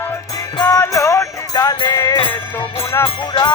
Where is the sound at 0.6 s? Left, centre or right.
Left.